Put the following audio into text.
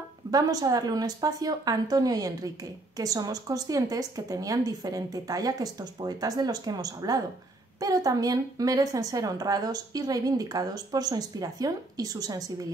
Vamos a darle un espacio a Antonio y Enrique, que somos conscientes que tenían diferente talla que estos poetas de los que hemos hablado, pero también merecen ser honrados y reivindicados por su inspiración y su sensibilidad.